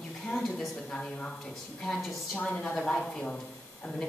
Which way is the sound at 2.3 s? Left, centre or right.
Centre.